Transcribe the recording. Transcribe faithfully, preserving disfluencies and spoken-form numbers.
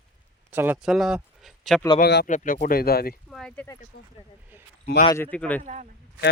चला चला, चपला बघा आपल्या आपल्या कुठे इथं आधी. माहिती का त्या कोपऱ्यात? माझे तिकडे. काय?